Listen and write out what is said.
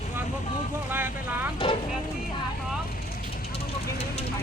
พวกหมูพวกอะไรไปล้าง